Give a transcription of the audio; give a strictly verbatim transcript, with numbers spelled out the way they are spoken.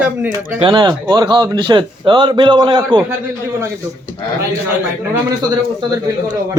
কেন ওর খাওয়া নিষেধ, ওর বিল হবো না কাকু। বিল দিব না কিন্তু। নোরামান উস্তাদের উস্তাদের বিল করো।